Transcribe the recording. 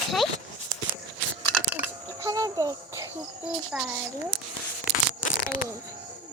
এখানে দেখতে পারো। এই।